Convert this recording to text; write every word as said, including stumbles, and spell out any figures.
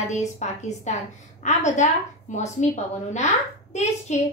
બાંગ્લાદેશ, પાકિસ્તાન, આ બધા મોસમી પવનોના દેશ છે.